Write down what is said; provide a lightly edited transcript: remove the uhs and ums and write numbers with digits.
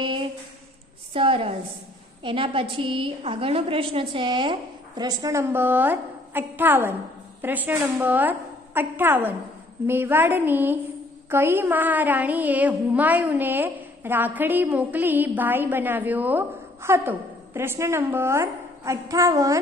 સરસ. એના પછી આગળનો પ્રશ્ન છે પ્રશ્ન નંબર 58. પ્રશ્ન નંબર 58, મેવાડની કઈ મહારાણીએ હુમાયુને રાખડી મોકલી ભાઈ બનાવ્યો હતો? પ્રશ્ન નંબર 58.